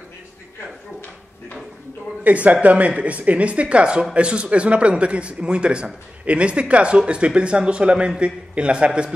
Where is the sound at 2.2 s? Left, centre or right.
Right.